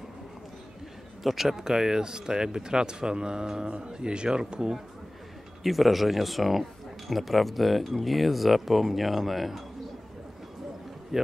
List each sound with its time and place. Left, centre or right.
1.2 s speech: centre
5.6 s speech: centre